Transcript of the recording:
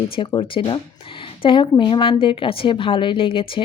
ইচ্ছে করছিল। যাই হোক, মেহমানদের কাছে ভালোই লেগেছে।